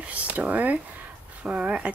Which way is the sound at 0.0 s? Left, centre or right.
Right.